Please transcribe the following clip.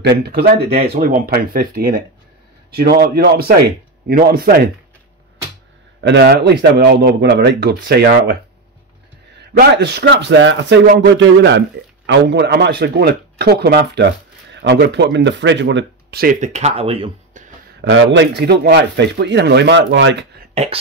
Bin, because at the end of the day, it's only £1.50, isn't it? So you know what I'm saying? You know what I'm saying? And at least then we all know we're going to have a right good tea, aren't we? Right, the scraps there. I'll tell you what I'm going to do with them. I'm actually going to cook them after. I'm going to put them in the fridge. I'm going to see if the cat will eat them. Lynx, he don't like fish, but you never know, he might like